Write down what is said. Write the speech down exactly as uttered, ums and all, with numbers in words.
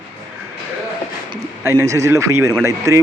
അതിനനുസരിച്ചുള്ള ഫ്രീ വരും. കണ്ടോ, ഇത്രയും.